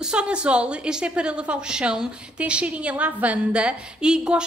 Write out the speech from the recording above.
Sonasol, este é para lavar o chão, tem cheirinho a lavanda e gosto